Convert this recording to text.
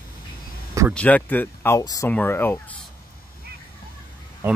Project it out somewhere else. On